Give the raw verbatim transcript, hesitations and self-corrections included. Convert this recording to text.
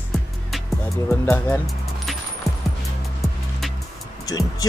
Dah direndahkan. Cun.